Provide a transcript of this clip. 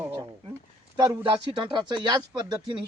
तर उदासी तंत्राचं याच पद्धतीने.